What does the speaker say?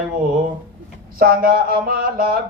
हो, सांगा आम्हाला.